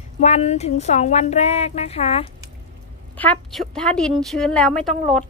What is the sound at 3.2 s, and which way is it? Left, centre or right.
A woman's voice, centre.